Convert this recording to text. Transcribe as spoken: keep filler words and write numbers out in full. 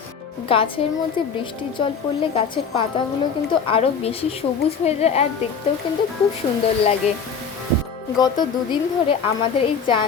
গাছের মধ্যে বৃষ্টির জল পড়লে গাছের পাতাগুলো কিন্তু আরও বেশি সবুজ হয়ে যায় আর দেখতেও কিন্তু খুব সুন্দর লাগে। গত দুদিন ধরে আমাদের এই।